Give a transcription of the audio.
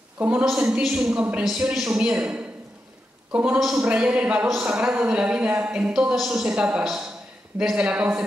¿Cómo no sentir su incomprensión y su miedo? ¿Cómo no subrayar el valor sagrado de la vida en todas sus etapas, desde la concepción?